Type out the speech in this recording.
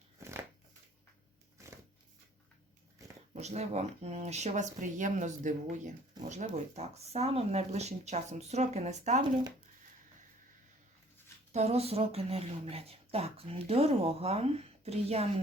Можливо, що вас приємно здивує. Можливо, і так. Саме найближчим часом. Сроки не ставлю. Таро сроки не люблять. Так, дорога. Приємно.